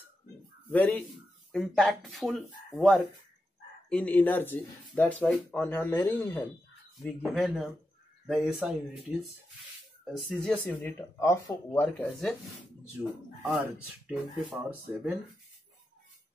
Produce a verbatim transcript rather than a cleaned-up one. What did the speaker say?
Very impactful work in energy. That's why on honoring him we given him the S I unit is uh, C G S unit of work as a joule, erg, ten to power seven.